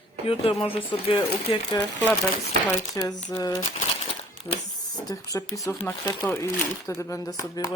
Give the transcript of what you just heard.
Jutro może sobie upiekę chlebek, słuchajcie, z tych przepisów na keto i wtedy będę sobie.